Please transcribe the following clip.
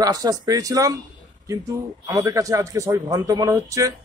আশ্বাস পেয়েছিলাম, কিন্তু আমাদের কাছে আজকে সবই ভ্রান্ত মনে হচ্ছে।